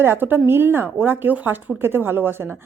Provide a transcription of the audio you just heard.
এতটা মিল না, ওরা কেউ ফাস্টফুড খেতে ভালোবাসে না।